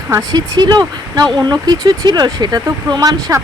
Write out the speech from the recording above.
খাসি ছিল না অন্য কিছু ছিল সেটা তো প্রমাণ।